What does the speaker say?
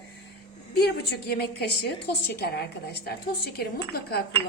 1,5 yemek kaşığı toz şeker arkadaşlar. Toz şekeri mutlaka kullanın.